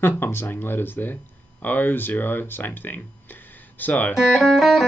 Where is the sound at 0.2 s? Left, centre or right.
Left.